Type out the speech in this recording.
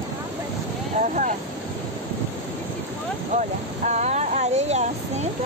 Aham. Olha, a areia assenta.